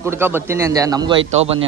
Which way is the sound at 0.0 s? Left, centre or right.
Centre.